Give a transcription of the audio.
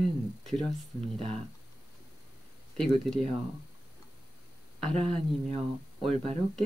들었습니다. 비구들이여, 아라한이며 올바로.